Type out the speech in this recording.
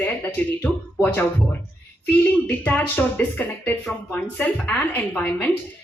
There that you need to watch out for. Feeling detached or disconnected from oneself and environment.